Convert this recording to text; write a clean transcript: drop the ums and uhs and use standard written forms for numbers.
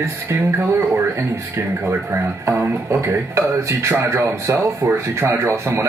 His skin color or any skin color crayon? Okay. Is he trying to draw himself or is he trying to draw someone